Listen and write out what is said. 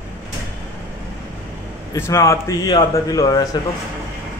इसमें आती ही आधा किलो है वैसे तो।